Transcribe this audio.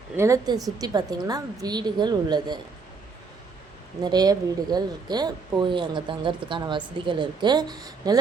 நிலத்தை சுற்றி பார்த்திங்கன்னா வீடுகள் உள்ளது. நிறைய வீடுகள் இருக்குது. போய் அங்கே தங்கிறதுக்கான வசதிகள் இருக்குது.